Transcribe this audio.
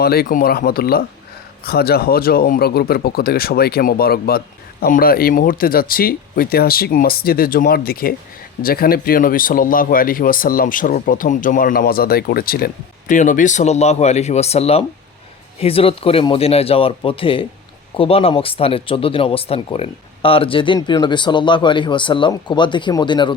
আলাইকুম রহমতুল্লাহ। খাজা হজ ও ওমরা গ্রুপের পক্ষ থেকে সবাইকে মোবারকবাদ। আমরা এই মুহূর্তে যাচ্ছি ঐতিহাসিক মসজিদে জুমার দিকে, যেখানে প্রিয় নবী সাল্লাল্লাহু আলাইহি ওয়াসাল্লাম সর্বপ্রথম জুমার নামাজ আদায় করেছিলেন। প্রিয় নবী সাল্লাল্লাহু আলাইহি ওয়াসাল্লাম হিজরত করে মদিনায় যাওয়ার পথে কোবা নামক স্থানে 14 দিন অবস্থান করেন। আর যেদিন প্রিয় নবী সাল্লাল্লাহু আলাইহি ওয়াসাল্লাম কোবা থেকে মদিনার